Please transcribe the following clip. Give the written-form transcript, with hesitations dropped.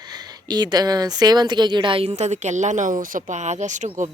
ಈ ಸೇವಂತಿಗೆ ಗಿಡ ಇಂಥದಕ್ಕೆಲ್ಲ ನಾವು ಸ್ವಲ್ಪ ಆದಷ್ಟು.